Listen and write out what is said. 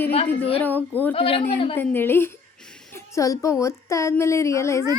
ಈ ರೀತಿ ದೂರ ಹೋಗಿ ಕೂರ್ತಿದ್ದಾನೆ ಅಂತಂದೇಳಿ. ಸ್ವಲ್ಪ ಹೊತ್ತಾದ್ಮೇಲೆ ರಿಯಲೈಸ್.